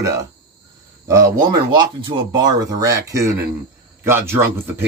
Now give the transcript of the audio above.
A woman walked into a bar with a raccoon and got drunk with the